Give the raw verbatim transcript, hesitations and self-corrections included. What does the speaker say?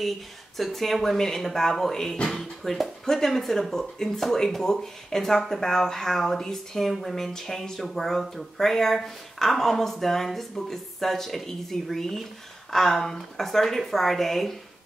He took ten women in the Bible and he put put them into the book into a book and talked about how these ten women changed the world through prayer. I'm almost done. This book is such an easy read. Um, I started it Friday.